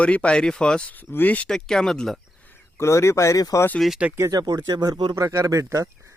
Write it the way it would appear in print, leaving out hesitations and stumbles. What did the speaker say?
क्लोरीपायरीफॉस 20%मधलं, क्लोरीपायरीफॉस 20%च्या पुढचे भरपूर प्रकार भेटतात.